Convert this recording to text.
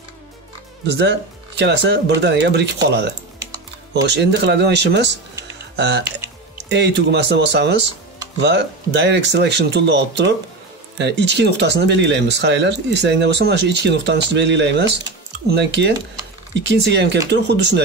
Bizda ikkalasi birdaniga birikib qoladi. Xo'sh, endi qiladigan ishimiz A tugmasini bosamiz va Direct Selection toolni olib turib, ichki nuqtasini belgilaymiz. Qaranglar, eslaringda bo'lsa, mana shu ichki nuqtani belgilaymiz. Undan keyin ikkinchisiga ham kelib turib, xuddi shunday.